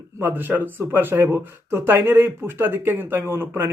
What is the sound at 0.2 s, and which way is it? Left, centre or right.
Speech, right.